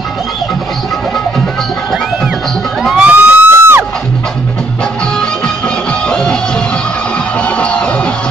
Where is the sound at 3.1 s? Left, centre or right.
Right.